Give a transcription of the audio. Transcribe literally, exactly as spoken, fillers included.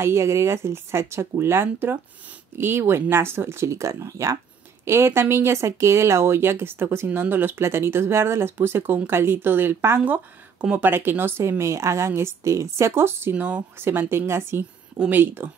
Ahí agregas el sacha culantro y buenazo el chilicano, ¿ya? Eh, también ya saqué de la olla que está cocinando los platanitos verdes, las puse con un caldito del pango, como para que no se me hagan este, secos, sino se mantenga así humedito.